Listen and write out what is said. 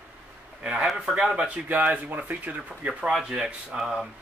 And I haven't forgot about you guys who want to feature your projects.